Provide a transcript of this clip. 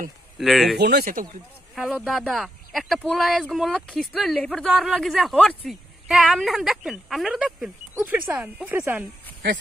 Phone হইছে তো। Hello দাদা, একটা পোলা আজকে মোল্লা খিসলো লেপের যাওয়ার লাগে যা হরছি। হ্যাঁ, আপনি এখন দেখবেন, আপনারা দেখবেন। উপরে সান, উপরে সান।